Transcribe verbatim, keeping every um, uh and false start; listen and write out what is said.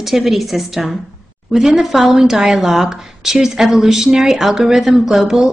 Sensitivity System. Within the following dialog, choose Evolutionary Algorithm Global.